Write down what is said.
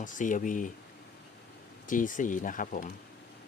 CRV G4 นะครับผม